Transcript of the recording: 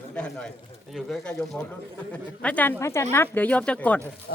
หน่อยอยู่ใกล้ๆโยมผม พระอาจารย์นับเดี๋ยวโยมจะกด